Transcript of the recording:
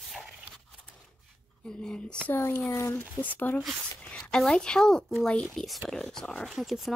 And then Sohyun. This photo is, I like how light these photos are. Like, it's